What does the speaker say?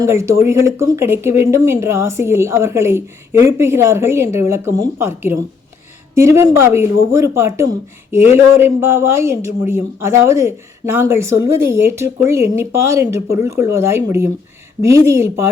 தங்கள் தோழிகளுக்கும் கிடைக்க வேண்டும் என்ற ஆசையில் அவர்களை எழுப்புகிறார்கள் என்ற விளக்கமும் பார்க்கிறோம். திருவெம்பாவையில் ஒவ்வொரு பாட்டும் ஏலோரெம்பாவாய் என்று முடியும். அதாவது நாங்கள் சொல்வதை ஏற்றுக்கொள், எண்ணிப்பார் என்று பொருள் கொள்வதாய் முடியும். வீதியில்.